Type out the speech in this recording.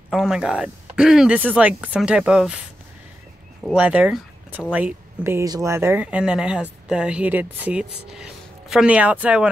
Oh my God. This is like some type of leather. It's a light beige leather, and then it has the heated seats. From the outside, when